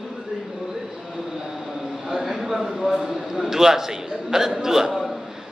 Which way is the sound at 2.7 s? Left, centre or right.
Centre.